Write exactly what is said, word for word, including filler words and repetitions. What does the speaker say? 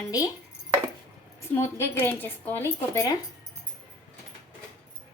అండి. స్మూత్గా గ్రైండ్ చేసుకోవాలి కొబ్బరి.